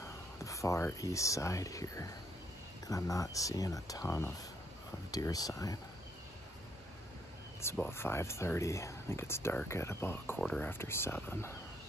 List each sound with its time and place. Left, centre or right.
0.0 s speech: centre
7.6 s speech: centre